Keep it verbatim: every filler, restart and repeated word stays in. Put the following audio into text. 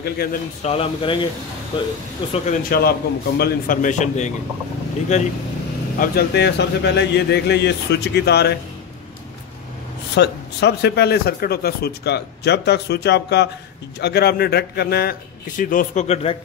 के अंदर इंस्टॉल हम करेंगे तो उस वक्त इंशाल्लाह आपको मुकम्मल इन्फॉर्मेशन देंगे। ठीक है जी, अब चलते हैं। सबसे पहले ये देख लें, ये स्विच की तार है। सबसे पहले सर्किट होता है स्विच का। जब तक स्विच आपका, अगर आपने डायरेक्ट करना है किसी दोस्त को, अगर डायरेक्ट।